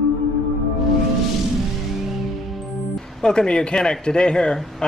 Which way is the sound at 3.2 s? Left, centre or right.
Left.